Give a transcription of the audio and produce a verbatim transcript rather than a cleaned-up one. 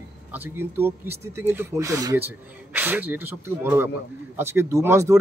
আজকে কিন্তু ও কিস্তিতে কিন্তু ফোনটা নিয়েছে, ঠিক আছে? এটা সব থেকে বড় ব্যাপার। আজকে দু মাস ধরে।